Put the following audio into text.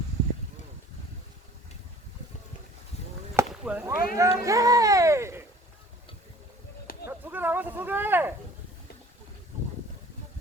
오케이! 자, 두 개 남았어, 두 개!